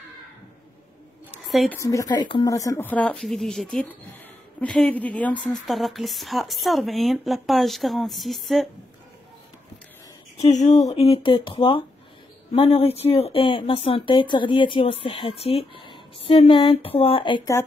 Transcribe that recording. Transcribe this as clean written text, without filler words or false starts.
سعيدة بلقائكم مرة أخرى في فيديو جديد. من خلال فيديو اليوم سنتطرق للصفحة 46، la page 46، toujours unité 3، ma nourriture et ma santé، تغذيتي وصحتي، semaine 3 et 4.